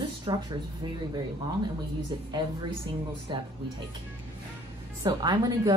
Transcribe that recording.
This structure is very, very long and we use it every single step we take. So I'm gonna go.